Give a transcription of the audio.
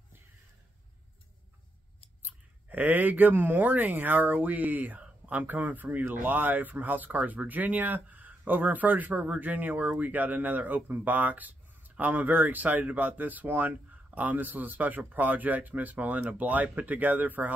Hey, good morning. How are we? I'm coming from you live from House Cards, Virginia, over in Fredericksburg, Virginia, where we got another open box. I'm very excited about this one. This was a special project Miss Melinda Bly put together for